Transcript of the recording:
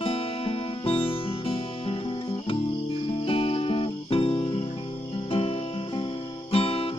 (no speech)